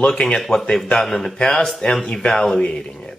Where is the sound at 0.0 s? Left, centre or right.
Centre.